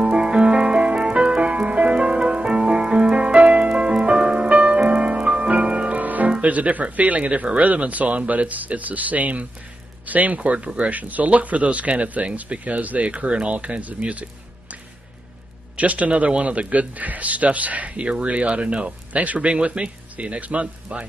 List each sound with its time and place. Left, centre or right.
0.0 s music: right
5.9 s music: right
6.3 s a man's voice: right
15.7 s a man's voice: right